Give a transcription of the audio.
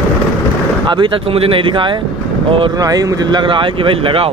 अभी तक तो मुझे नहीं दिखा है और ना ही मुझे लग रहा है कि भाई लगा।